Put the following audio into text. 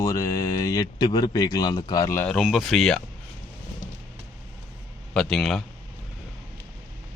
ஒரு 8 பேர் போய்க்கலாம் அந்த காரில், ரொம்ப ஃப்ரீயாக. பார்த்தீங்களா?